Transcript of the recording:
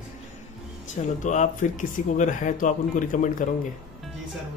चलो, तो आप फिर किसी को अगर है तो आप उनको रिकमेंड करोगे? जी सर।